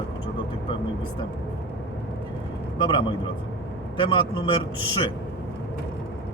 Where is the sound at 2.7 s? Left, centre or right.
Left.